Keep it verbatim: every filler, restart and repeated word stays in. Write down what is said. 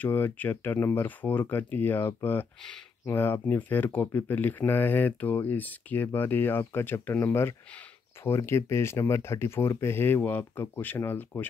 Chapter number four का ये आप अपनी फेयर कॉपी पे लिखना है। तो इसके बाद ये आपका chapter number four के page number thirty four पे है, वो आपका क्वेश्चन क्वेश्चन।